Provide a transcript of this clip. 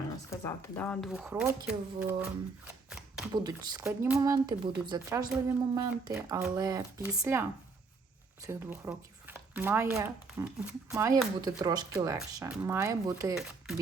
Сказати, да, 2 років будуть складні моменти, будуть затяжливі моменти, але після цих 2 років має бути трошки легше, має бути.